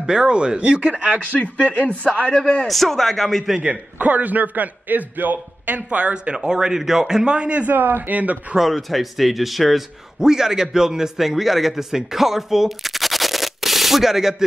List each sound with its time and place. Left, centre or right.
0.0 s a man's voice: centre
1.3 s speech: left
2.6 s speech: centre
4.0 s a man's voice: right
7.6 s a man's voice: right
8.5 s speech: centre
10.2 s a man's voice: centre